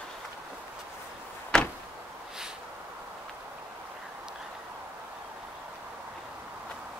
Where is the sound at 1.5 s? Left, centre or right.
Centre.